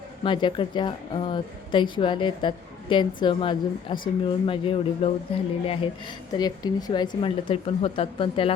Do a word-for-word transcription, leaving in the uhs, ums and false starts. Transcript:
माझ्याकडच्या ताई शिवायला येतात त्यांचं माझं असं मिळून माझे एवढे ब्लाऊज झालेले आहेत. तर एकटीने शिवायचं म्हटलं तरी पण होतात, पण त्याला.